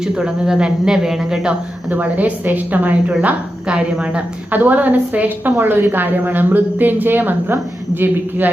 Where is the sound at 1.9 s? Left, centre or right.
Right.